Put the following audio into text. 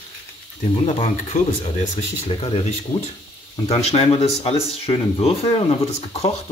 Den wunderbaren Kürbis, der ist richtig lecker, der riecht gut. Und dann schneiden wir das alles schön in Würfel und dann wird es gekocht.